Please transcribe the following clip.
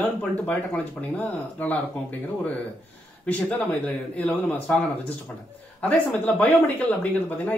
Learn பண்ணிட்டு biotechnology பண்ணீங்கன்னா நல்லா இருக்கும் அப்படிங்கிற ஒரு விஷயத்த நம்ம இதுல வந்து நம்ம ஸ்ட்ராங்கா நான் ரெஜிஸ்டர் பண்றேன். அதே சமயத்தில் பயோமெடிக்கல் அப்படிங்கிறது பார்த்தீங்கன்னா